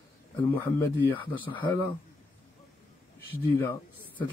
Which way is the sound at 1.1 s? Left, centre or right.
Centre.